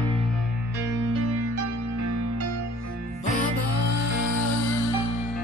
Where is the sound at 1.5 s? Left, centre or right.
Right.